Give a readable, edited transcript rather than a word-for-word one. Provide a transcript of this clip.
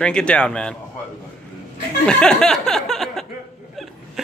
Drink it down, man.